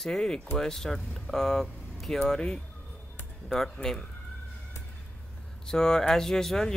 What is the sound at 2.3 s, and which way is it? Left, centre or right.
Speech, centre.